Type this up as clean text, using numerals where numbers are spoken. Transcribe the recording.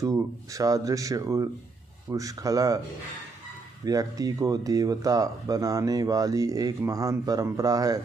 सादृश्य उच्छृंखल व्यक्ति को देवता बनाने वाली एक महान परंपरा है।